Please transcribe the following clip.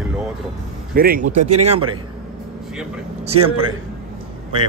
Lo otro. Miren, ¿ustedes tienen hambre? Siempre. Siempre. Pues.